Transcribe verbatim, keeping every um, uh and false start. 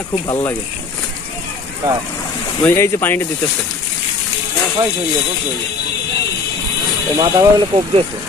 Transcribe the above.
খুব ভালো লাগে। মানে এই যে পানিটা দিতেছে। মাথা হলে কোপ দিয়েছে।